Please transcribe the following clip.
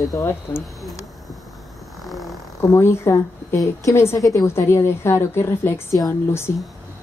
De todo esto, ¿no? Como hija, ¿qué mensaje te gustaría dejar o qué reflexión, Lucy?